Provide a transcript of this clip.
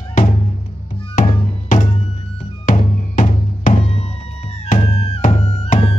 (no speech)